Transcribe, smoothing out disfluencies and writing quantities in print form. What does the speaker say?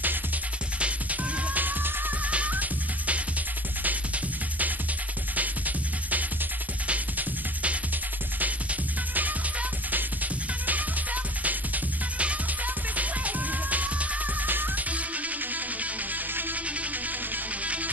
(no speech)